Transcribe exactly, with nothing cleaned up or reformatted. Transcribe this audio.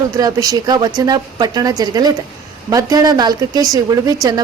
ರುದ್ರಾಭಿಷೇಕ, ವಚನ ಪಠಣ ಜರುಗಲಿದೆ. ಮಧ್ಯಾಹ್ನ ನಾಲ್ಕಕ್ಕೆ ಶ್ರೀ ಉಳುವಿ ಚನ್ನ.